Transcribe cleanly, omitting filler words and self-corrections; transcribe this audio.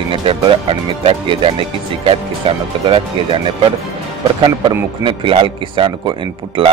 Coordinator द्वारा अनियमितता किए जाने की शिकायत किसानों के द्वारा किए जाने पर प्रखंड प्रमुख ने फिलहाल किसान को इनपुट।